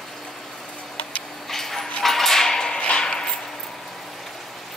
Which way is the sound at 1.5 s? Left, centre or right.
Centre.